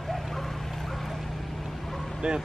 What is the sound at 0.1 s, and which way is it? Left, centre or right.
Dog, centre.